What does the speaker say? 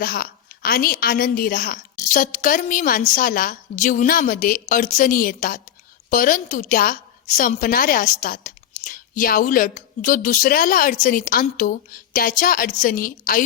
राहा आणि आनंदी राहा. सत्कर्मी माणसाला जीवनामध्ये अडचणी येतात, परंतु त्या संपणाऱ्या असतात. याउलट जो दुसऱ्याला अडचणीत आणतो त्याच्या अडचणी.